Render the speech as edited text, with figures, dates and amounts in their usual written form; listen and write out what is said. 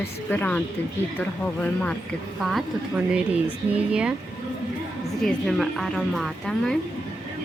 Антиперспіранти від торгової марки ФА. Тут вони різні є, з різними ароматами.